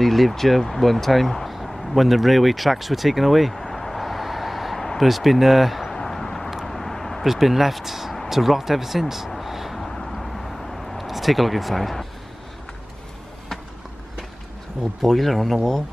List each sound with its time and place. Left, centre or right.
0.0 s speech: centre
5.9 s a sound: centre
6.6 s vehicle: centre
7.2 s speech: centre
8.3 s a sound: centre
14.8 s speech: centre